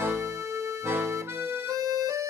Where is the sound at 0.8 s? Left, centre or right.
Right.